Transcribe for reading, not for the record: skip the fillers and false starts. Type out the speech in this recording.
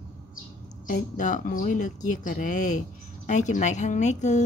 x ដក1លើកជាការ៉េ។ ហើយចំណែកខាងនេះគឺ